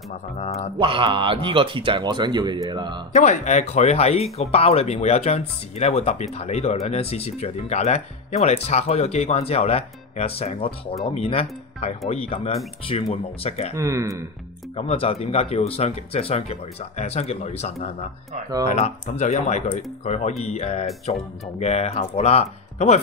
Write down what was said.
麻煩啦。哇！呢個鐵就係我想要嘅嘢啦。因為佢喺個包裏邊會有張紙咧，會特別提你呢度有兩張紙攝住，點解咧？因為你拆開咗機關之後咧，其實成個陀螺面咧係可以咁樣轉換模式嘅。咁啊就點解叫雙極，即係雙極女神？雙極女神啊，係咪啊？係啦，咁就因為佢可以做唔同嘅效果啦。咁佢。